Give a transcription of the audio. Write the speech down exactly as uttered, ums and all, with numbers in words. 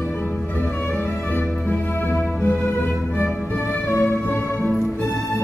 (no speech)